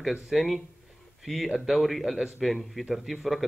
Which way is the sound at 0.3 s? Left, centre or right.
Centre.